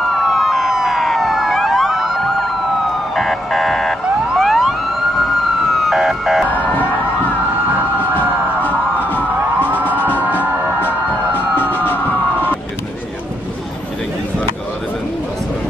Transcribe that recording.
Ընկերների եւ իրենք ինձ զանգահարել են, ասել են,